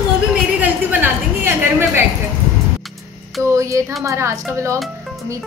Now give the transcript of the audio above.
वो भी मेरी गलती बना देंगे या घर में बैठ कर। तो ये था हमारा आज का व्लॉग। उम्मीद।